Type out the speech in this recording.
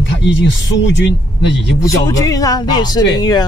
他已经苏军，那已经不叫苏军啊，烈士陵园。